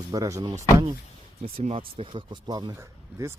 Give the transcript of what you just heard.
В збереженому стані на 17 легкосплавних дисках.